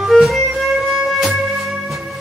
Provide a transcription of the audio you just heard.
(no speech)